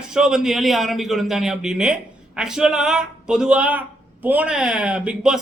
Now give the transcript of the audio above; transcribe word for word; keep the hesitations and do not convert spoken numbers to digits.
Show வந்து early ஆரம்பிக்கணும் தானே அப்படின்னு. ஆக்சுவலாக பொதுவாக போன பிக் பாஸ்.